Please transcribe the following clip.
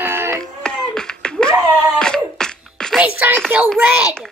Red! Red! Green's trying to kill Red!